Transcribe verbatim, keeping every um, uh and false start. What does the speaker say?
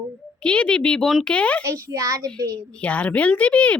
কি দিবি বোনকে? এই hair bell. Hair bell দিবি?